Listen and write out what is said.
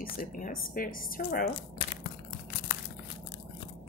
Sleeping Up Spirits Tarot.